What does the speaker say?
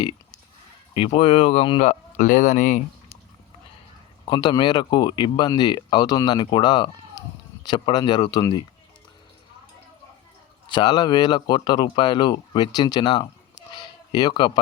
ఉపయోగంగా లేదని, కొంతమేరకు ఇబ్బంది అవుతుందని కూడా చెప్పడం జరుగుతుంది. చాలా వేల కోట్ల రూపాయలు వెచ్చించిన ఈ యొక్క.